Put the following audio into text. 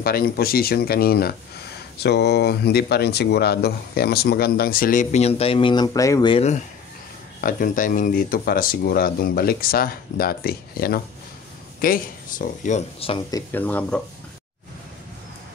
Pa rin yung position kanina. So, hindi pa rin sigurado. Kaya mas magandang silipin yung timing ng flywheel at yung timing dito para siguradong balik sa dati. Ayan o. Okay? So, yun. Isang tip yun, mga bro.